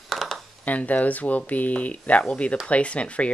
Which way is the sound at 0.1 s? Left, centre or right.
Centre.